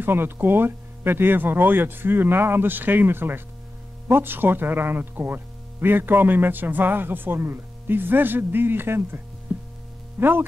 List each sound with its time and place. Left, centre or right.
0.0 s speech: right
9.5 s heart sounds: right
10.1 s speech: right